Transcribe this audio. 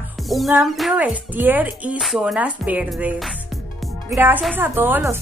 Un amplio vestier y zonas verdes. Gracias a todos los